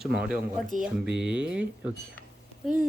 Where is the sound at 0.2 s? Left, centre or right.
Centre.